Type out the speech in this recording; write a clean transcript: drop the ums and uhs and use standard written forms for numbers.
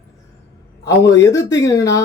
அவங்கள எதிர்த்தீங்கன்னா.